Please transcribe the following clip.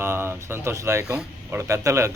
సంతోషదాయకం. వాళ్ళ పెద్దల.